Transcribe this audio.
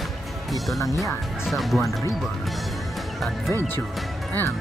Dito lang yan sa Buan River Adventure and